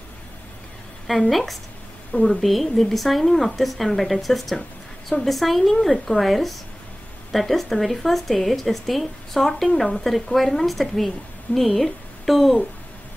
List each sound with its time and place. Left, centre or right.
1.3 s speech: centre